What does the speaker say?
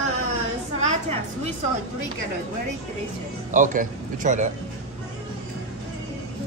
Sriracha, sweet salt, 3 carrot, very delicious. Okay, we try that.